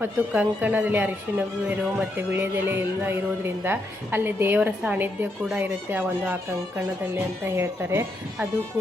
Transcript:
ಮತ್ತು ಕಂಕಣದಲ್ಲಿ ಅರಿಶಿನ ಬೇರು ಮತ್ತು ವೀಳ್ಯದೆಲೆ ಎಲ್ಲ ಇರೋದ್ರಿಂದ ಅಲ್ಲಿ ದೇವರ ಸಾನ್ನಿಧ್ಯ ಕೂಡ ಇರುತ್ತೆ ಆ ಕಂಕಣದಲ್ಲಿ ಅಂತ ಹೇಳ್ತಾರೆ. ಅದು.